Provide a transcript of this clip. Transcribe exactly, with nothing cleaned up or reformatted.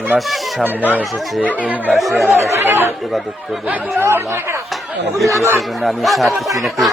মাস সামনে এসেছে, এই মাসে আমরা সবাই ইবাদত করবো ইনশাআল্লাহ। ভিডিও সেজন্য আমি ছাড়তেছি না।